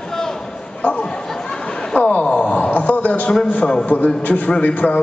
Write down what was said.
Oh, I thought they had some info, but they're just really proud.